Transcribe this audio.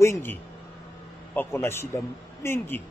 Wengi wako na shida mingi.